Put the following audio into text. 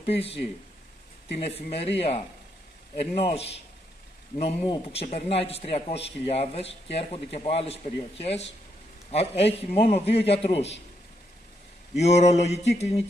Την εφημερία ενός νομού που ξεπερνάει τις 300.000 και έρχονται και από άλλες περιοχές, έχει μόνο δύο γιατρούς. Η ουρολογική κλινική.